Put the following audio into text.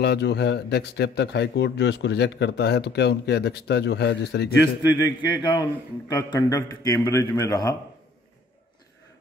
जो है next step तक हाई कोर्ट जो इसको रिजेक्ट करता है तो क्या उनकी अध्यक्षता जो है जिस तरीके का उनका कंडक्ट कैम्ब्रिज में रहा।